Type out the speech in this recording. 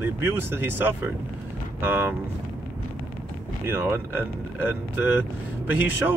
The abuse that he suffered, you know, but he showed.